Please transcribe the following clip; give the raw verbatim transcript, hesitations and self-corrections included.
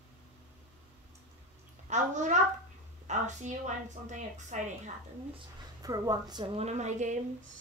I'll load up. I'll see you when something exciting happens. For once in one of my games.